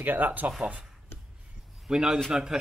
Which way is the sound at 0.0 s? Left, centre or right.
Right.